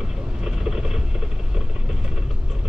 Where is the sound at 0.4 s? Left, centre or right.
Centre.